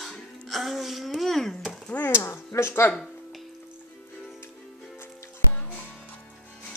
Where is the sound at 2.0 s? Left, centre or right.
Left.